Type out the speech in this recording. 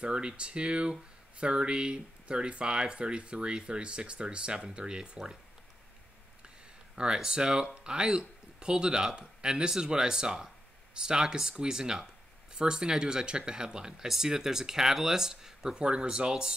32, 30, 35, 33, 36, 37, 38, 40. All right, so I pulled it up, and this is what I saw. Stock is squeezing up. First thing I do is I check the headline. I see that there's a catalyst reporting results.